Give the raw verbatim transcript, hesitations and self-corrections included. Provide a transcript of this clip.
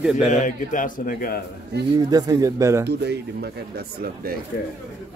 Get better. Yeah, guitar Senegal. You definitely get better. Today the market, that's love day. Okay.